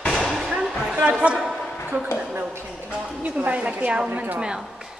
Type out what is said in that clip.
You can buy coconut milk in cartons. You can buy like the almond milk.